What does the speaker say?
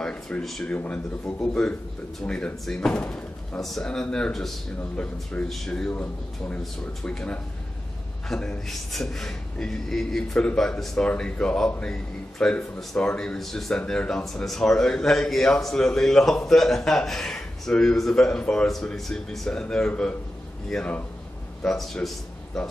Back through the studio and went into the vocal booth, but Tony didn't see me. I was sitting in there just, you know, looking through the studio, and Tony was sort of tweaking it. And then he put it back to start, and he got up and he played it from the start, and he was just in there dancing his heart out, like he absolutely loved it. So he was a bit embarrassed when he seen me sitting there, but you know, that's just